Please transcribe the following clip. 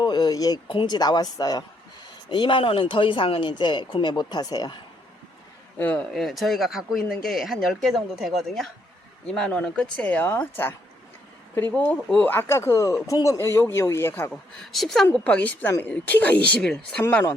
예, 공지 나왔어요. 2만원은 더 이상은 이제 구매 못 하세요. 예, 저희가 갖고 있는 게 한 10개 정도 되거든요. 2만원은 끝이에요. 자, 그리고 아까 그 궁금 여기 얘 가고 13 곱하기 13 키가 21 3만원.